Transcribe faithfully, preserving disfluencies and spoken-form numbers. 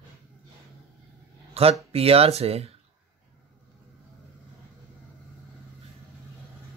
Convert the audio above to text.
खत P R से।